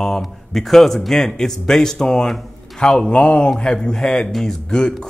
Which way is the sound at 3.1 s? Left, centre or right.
Left.